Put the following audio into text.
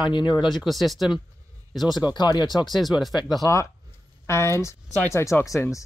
Your neurological system. It's also got cardiotoxins, which will affect the heart, and cytotoxins.